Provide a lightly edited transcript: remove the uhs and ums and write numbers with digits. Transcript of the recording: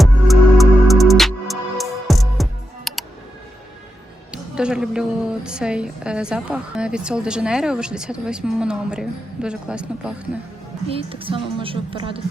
Дуже люблю цей запах від Sol de Janeiro в 68 номері. Дуже класно пахне. І так само можу порадити.